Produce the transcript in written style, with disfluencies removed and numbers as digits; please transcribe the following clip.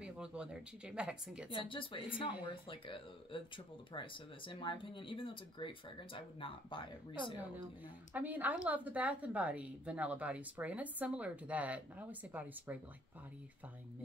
Be able to go in there at TJ Maxx and get some. Yeah, just wait. It's not worth like a triple the price of this, in my opinion. Even though it's a great fragrance, I would not buy it resale. Oh, no, no. You know? I mean, I love the Bath & Body vanilla body spray, and it's similar to that. I always say body spray, but like body fine mist.